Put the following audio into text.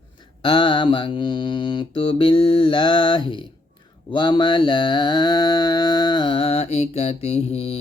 আমানতু বিল্লাহি ওয়া মালাইকাতিহি।